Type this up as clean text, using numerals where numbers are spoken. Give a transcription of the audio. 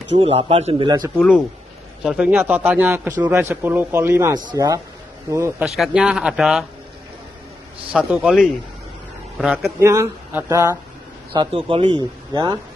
7, 8, 9, 10. Solvingnya totalnya keseluruhan 10 koli Mas ya. Presketnya ada 1 koli, bracketnya ada 1 koli ya.